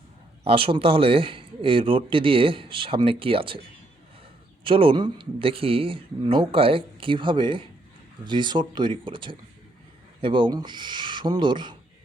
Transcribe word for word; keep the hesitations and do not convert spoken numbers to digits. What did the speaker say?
আসুন তাহলে এই রোডটি দিয়ে সামনে কি আছে চলুন দেখি নৌকায় কিভাবে রিসোর্ট তৈরি করেছে এবং সুন্দর।